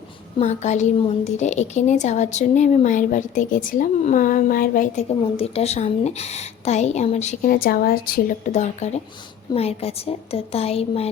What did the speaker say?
মা কালীর মন্দিরে। এখানে যাওয়ার জন্যে আমি মায়ের বাড়িতে গেছিলাম। মায়ের বাড়ি থেকে মন্দিরটা সামনে, তাই আমার সেখানে যাওয়ার ছিল একটু দরকারে মায়ের কাছে। তো তাই মায়ের।